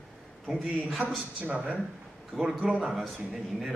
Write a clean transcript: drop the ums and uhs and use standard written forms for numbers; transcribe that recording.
동기하고 싶지만은 그거를 끌어나갈 수 있는 인내력.